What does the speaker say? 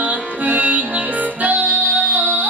Ты не